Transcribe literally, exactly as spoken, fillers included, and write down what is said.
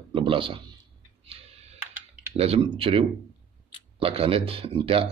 البلاصة. لازم تشريو la canette نتاع.